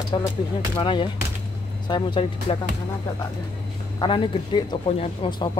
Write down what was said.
Atau lebihnya gimana ya? Saya mau cari di belakang sana agak tak ada. Karena ini gede tokonya Mustopo.